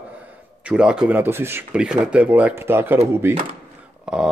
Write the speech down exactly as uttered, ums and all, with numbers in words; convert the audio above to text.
Čurákovi na to si šplichnete, vole, jak ptáka do huby. A